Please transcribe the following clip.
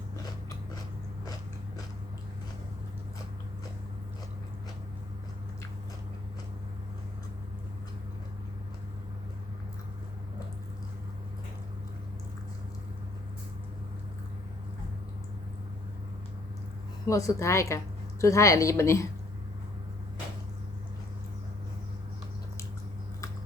ว่าสุดท้ายกะ สุดท้ายอีหลีบัดนี้